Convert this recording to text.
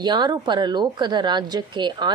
ಯಾರು ಪರಲೋಕದ ರಾಜ್ಯಕ್ಕೆ.